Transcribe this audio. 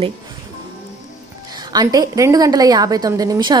అంటే 2 గంటల 59 నిమిషాలు.